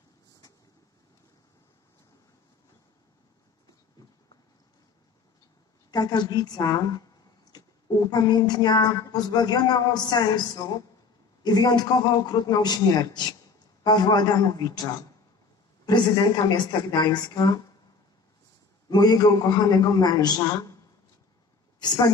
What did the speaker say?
Ta tablica upamiętnia pozbawioną sensu i wyjątkowo okrutną śmierć Pawła Adamowicza, prezydenta miasta Gdańska, mojego ukochanego męża, wspaniałego.